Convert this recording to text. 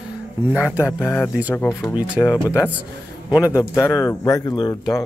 Not that bad. These are going for retail, but that's one of the better regular